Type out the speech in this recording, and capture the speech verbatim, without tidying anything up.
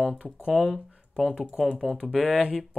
.com, ponto com ponto B R,